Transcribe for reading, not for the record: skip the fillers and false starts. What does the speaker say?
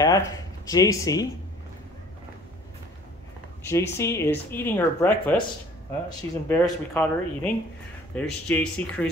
Cat, Jaycie. Jaycie is eating her breakfast. She's embarrassed we caught her eating. There's Jaycie cruising.